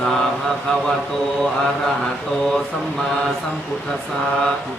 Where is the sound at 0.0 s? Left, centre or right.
Centre.